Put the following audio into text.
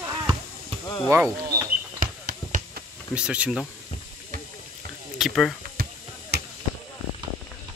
Wow. Mr. Chimdong. Keeper.